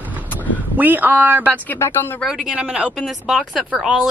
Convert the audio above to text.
We are about to get back on the road again. I'm gonna open this box up for all